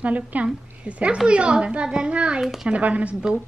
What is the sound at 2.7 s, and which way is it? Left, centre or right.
Speech, right.